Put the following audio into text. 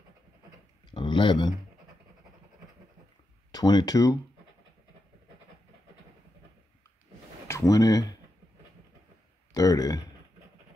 11, 22, 20, 30.